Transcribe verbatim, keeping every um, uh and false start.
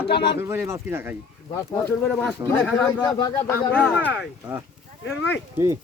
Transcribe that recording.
বছর ভরে মাছ কিনা খাই। বছর ভরে মাছ কিনে খাই আমরা। আমরা। কি?